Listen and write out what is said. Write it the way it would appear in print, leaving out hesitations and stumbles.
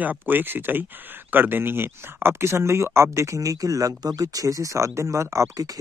आपको एक सिंचाई कर देनी है। अब किसान भाइयों आप देखेंगे कि लगभग 6 से 7 दिन बाद आपके खेत।